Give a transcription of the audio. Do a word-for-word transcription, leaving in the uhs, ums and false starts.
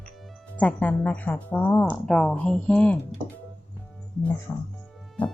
จากนั้นนะคะก็รอให้แห้ง นะคะ